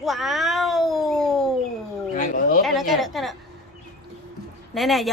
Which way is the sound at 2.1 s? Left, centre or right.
Left.